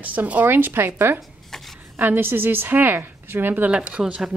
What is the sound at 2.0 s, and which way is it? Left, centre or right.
A woman's voice, right.